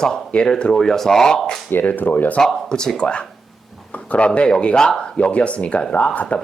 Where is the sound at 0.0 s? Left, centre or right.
Centre.